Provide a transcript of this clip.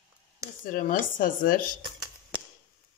Mısırımız hazır.